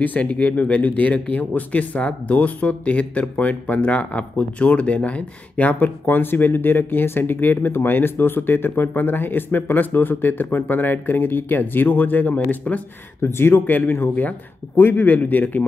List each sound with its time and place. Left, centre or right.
0.2 s speech: left
13.2 s speech: left
13.7 s speech: left
14.8 s a man's voice: left
15.0 s speech: left